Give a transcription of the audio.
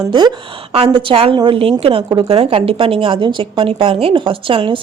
வந்து அந்த சேனலோட லிங்க் நான் கொடுக்குறேன். கண்டிப்பாக நீங்கள் அதையும் செக் பண்ணி பாருங்கள். இந்த ஃபஸ்ட் சேனலையும்.